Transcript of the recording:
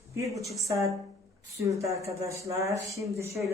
1,5 saat sürdü arkadaşlar. Şimdi şöyle.